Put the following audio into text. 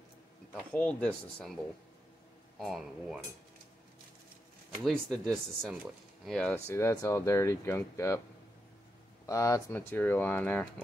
The whole disassemble on one. At least the disassembly. Yeah, see, that's all dirty, gunked up. Lots of material on there.